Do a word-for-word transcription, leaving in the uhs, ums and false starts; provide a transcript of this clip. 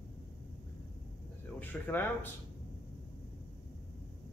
Let it all trickle out.